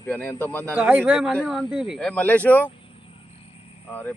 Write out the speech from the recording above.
ఎంతమంది? ఒక 50 మందిని పంపివి. ఏ మల్లేషు, రేపు.